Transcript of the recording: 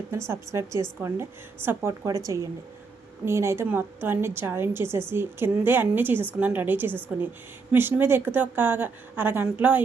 Subscribe చేసుకోండి, support కూడా చేయండి. నేనైతే మొత్తం అన్నీ జాయిన్ చేసేసి కిందే అన్నీ చేసేసుకున్నాను, రెడీ చేసేసుకుని మిషన్ మీద ఎక్కితే ఒక అరగంటలో.